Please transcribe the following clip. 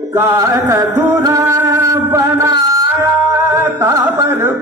काल धुरा बनाया तापर।